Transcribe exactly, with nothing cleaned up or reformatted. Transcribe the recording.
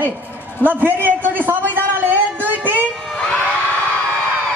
ल फेरि एकचोटि सबैजनाले एक दुई तिन।